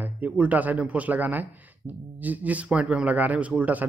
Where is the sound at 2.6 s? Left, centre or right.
Right.